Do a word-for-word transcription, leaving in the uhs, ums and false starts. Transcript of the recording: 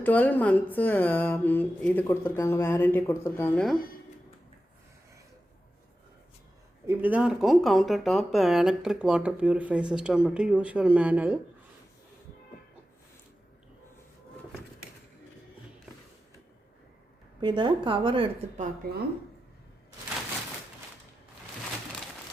Twelve months இது கொடுத்துருக்காங்க, warranty கொடுத்துருக்காங்க. இப்படி தான் இருக்கும் counter top electric water purify system மட்டும் யூஸ்வல் மேனுவல். இப்போ இதை கவர் எடுத்து பார்க்கலாம்.